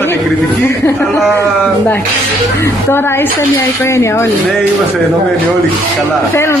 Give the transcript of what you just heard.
Ήταν κριτική, αλλά. Εντάξει. Τώρα είστε μια οικογένεια όλοι. Ναι, είμαστε ενωμένοι όλοι καλά. Θέλουν.